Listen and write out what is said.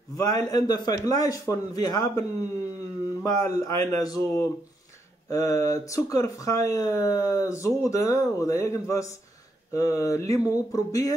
Weil in der Vergleich von, wir haben mal eine so zuckerfreie Soda oder irgendwas, Limo probiert.